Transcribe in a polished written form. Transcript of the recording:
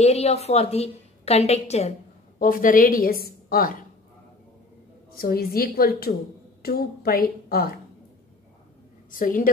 Area for the conductor of the radius r. So is equal to 2 pi r. So.